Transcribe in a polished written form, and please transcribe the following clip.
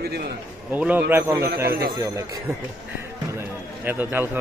ওগুলো প্রায় 50 টাকা খেয়েছি অনেক, মানে এত ঝাল খাওয়া।